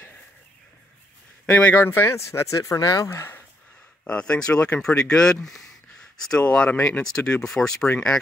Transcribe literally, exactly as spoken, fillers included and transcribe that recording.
Anyway, garden fans, that's it for now. Uh, things are looking pretty good. Still a lot of maintenance to do before spring actually.